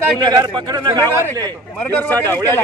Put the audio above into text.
गुन्हेगार पकडा ना गावातले. मर्डर वगैरे केला.